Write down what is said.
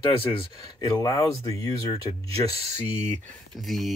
Does is it allows the user to just see the